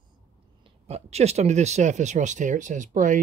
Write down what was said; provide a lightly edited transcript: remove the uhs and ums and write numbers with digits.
But just under this surface rust here, it says